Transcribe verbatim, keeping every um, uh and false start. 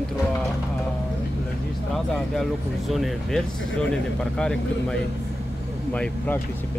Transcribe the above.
Pentru a, a lărgi strada, a avea locuri zone verzi, zone de parcare cât mai, mai practice.